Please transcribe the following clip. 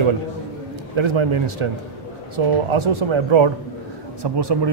That is my main strength. So also some abroad, suppose somebody.